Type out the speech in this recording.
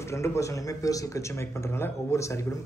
ரெண்டு போர்ஷன்லையுமே pure silk வச்சு make பண்ணுறதுனால ஒவ்வொரு சாரி கூட.